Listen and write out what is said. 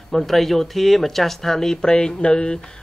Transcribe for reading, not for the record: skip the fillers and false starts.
មន្ត្រីយោធាម្ចាស់ស្ថានីយ៍ប្រេងនៅ